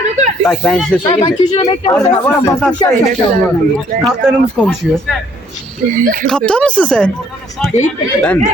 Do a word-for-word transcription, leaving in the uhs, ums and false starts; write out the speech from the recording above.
Bak ben size söyleyeyim mi? Ben köşede bekliyorum. Bana pas atsa Kaptanımız konuşuyor. Kaptan mısın sen? Ben mi?